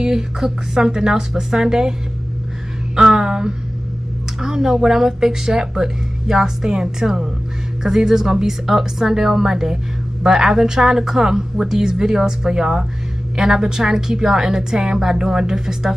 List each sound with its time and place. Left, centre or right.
0.0 s speech: centre
3.0 s speech: centre